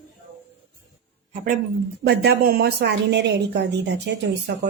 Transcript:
આપણે બધા મોમોસ વારીને રેડી કરી દીધા છે, જોઈ શકો.